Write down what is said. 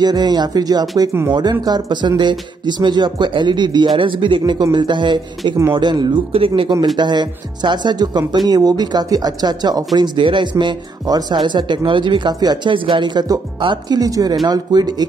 है या फिर जो आपको एक मॉडर्न कार पसंद है जिसमें जो आपको LED DRLs भी देखने को मिलता है, एक मॉडर्न लुक देखने को मिलता है, साथ साथ जो कंपनी है वो भी काफ़ी अच्छा अच्छा ऑफरिंग्स दे रहा है इसमें और साथ साथ टेक्नोलॉजी भी काफ़ी अच्छा है इस गाड़ी का, तो आपके लिए जो है रेनॉल्ट क्विड एक